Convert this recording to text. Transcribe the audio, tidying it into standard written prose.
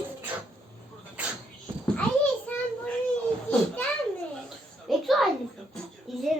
Anne, sen bunu yiyecek mi? Bekle annesi. İzle.